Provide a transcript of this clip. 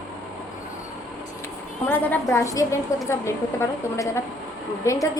তোমরা যারা ব্রাশ দিয়ে ব্লেন্ড করতে চাও ব্লেন্ড করতে পারো, তোমরা যারা ব্লেন্ডার।